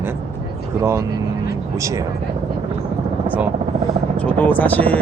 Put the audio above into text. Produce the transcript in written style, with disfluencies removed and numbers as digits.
그런 곳이에요. 그래서 저도 사실.